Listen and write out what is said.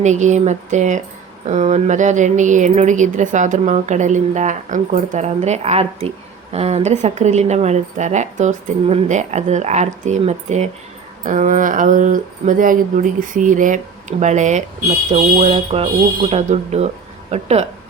ಹೆಣ್ಣಿಗೆ ಮತ್ತು ಒಂದು ಮದುವೆ ಆದ ಹೆಣ್ಣಿಗೆ ಹೆಣ್ಣು ಹುಡುಗಿ ಇದ್ದರೆ ಸೋದ್ರ ಮಾವ ಕಡೆಲಿಂದ ಹಂಗೆ ಕೊಡ್ತಾರೆ. ಅಂದರೆ ಆರತಿ ಅಂದರೆ ಸಕ್ಕರೆಲಿಂದ ಮಾಡಿರ್ತಾರೆ. ತೋರಿಸ್ತೀನಿ ಮುಂದೆ ಅದು ಆರತಿ. ಮತ್ತು ಅವರು ಮದುವೆ ಆಗಿದ್ದ ಹುಡುಗಿ ಸೀರೆ, ಬಳೆ ಮತ್ತು ಹೂವೆಲ್ಲ ಹೂ ಕುಟ್ಟ ದುಡ್ಡು ಒಟ್ಟು.